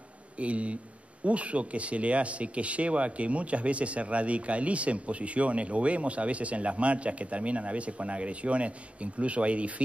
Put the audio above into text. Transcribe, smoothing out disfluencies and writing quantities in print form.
El uso que se le hace, que lleva a que muchas veces se radicalicen posiciones, lo vemos a veces en las marchas que terminan a veces con agresiones, incluso a edificios.